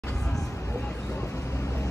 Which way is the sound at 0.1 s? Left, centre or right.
Centre.